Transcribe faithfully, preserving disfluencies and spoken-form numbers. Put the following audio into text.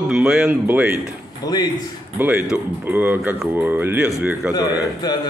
Man Blade. Blades. Blade, э, как его, лезвие, которое. Да, да,